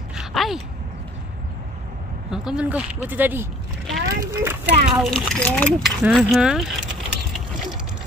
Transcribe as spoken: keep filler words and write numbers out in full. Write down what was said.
Ay! Oh, come on, go. Go to Daddy. That was a thousand. Uh-huh.